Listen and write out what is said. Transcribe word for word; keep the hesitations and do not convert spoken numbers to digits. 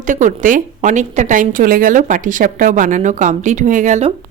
করতে করতে অনেকটা টাইম চলে গেল, পাটিসাপটাও বানানো কমপ্লিট হয়ে গেল।